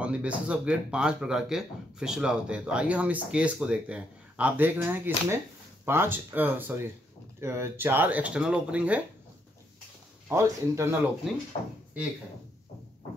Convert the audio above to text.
On the basis of grade 5 प्रकार के fistula होते हैं। तो आइए हम इस केस को देखते हैं। आप देख रहे हैं कि इसमें 4 एक्सटर्नल ओपनिंग है और इंटरनल ओपनिंग एक है।